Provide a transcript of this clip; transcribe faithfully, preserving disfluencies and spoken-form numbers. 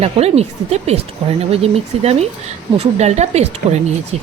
করে মিক্সিতে পেস্ট করে নেবো। এই যে মিক্সিতে আমি মুসুর ডালটা পেস্ট করে নিয়েছি।